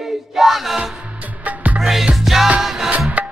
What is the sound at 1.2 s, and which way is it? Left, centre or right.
Music, right.